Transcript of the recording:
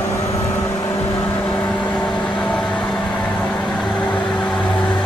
(no speech)